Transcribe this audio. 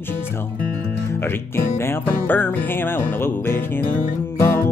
She's tall. She came down from Birmingham on the Wabash Cannonball.